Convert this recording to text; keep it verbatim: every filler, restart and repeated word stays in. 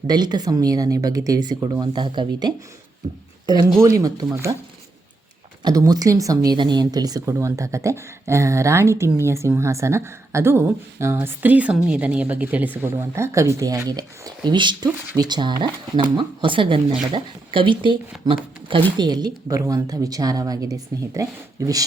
ದಲಿತ ಸಂವೇದನೆ ಬಗ್ಗೆ ತಿಳಿಸಿಕೊಡುವಂತಹ ಕವಿತೆ. ರಂಗೋಲಿ ಮತ್ತು ಮಗ, ಅದು ಮುಸ್ಲಿಂ ಸಂವೇದನೆಯನ್ನು ತಿಳಿಸಿಕೊಡುವಂಥ ಕತೆ. ರಾಣಿ ತಿಮ್ಮಿಯ ಸಿಂಹಾಸನ, ಅದು ಸ್ತ್ರೀ ಸಂವೇದನೆಯ ಬಗ್ಗೆ ತಿಳಿಸಿಕೊಡುವಂತಹ ಕವಿತೆಯಾಗಿದೆ. ಇವಿಷ್ಟು ವಿಚಾರ ನಮ್ಮ ಹೊಸಗನ್ನಡದ ಕವಿತೆ ಮತ್ತು ಕವಿತೆಯಲ್ಲಿ ಬರುವಂಥ ವಿಚಾರವಾಗಿದೆ ಸ್ನೇಹಿತರೆ. ಇವಿಷ್ಟು.